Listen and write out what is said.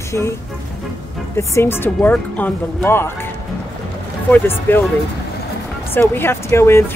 Key that seems to work on the lock for this building. So we have to go in.